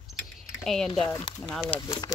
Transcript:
And I love this book.